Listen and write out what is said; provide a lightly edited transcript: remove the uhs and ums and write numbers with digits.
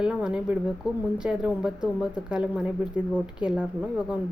ಮನೆ ಬಿಡಬೇಕು. ಮುಂಚೆ ಆದರೆ 9, 9:15ಕ್ಕೆ ಮನೆ ಬಿಡ್ತಿದ್ವಿ ಒಟ್ಟಿಗೆ ಎಲ್ಲರೂ. ಇವಾಗ ಒಂದು.